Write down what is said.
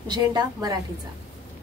झेंडा मराठीचा.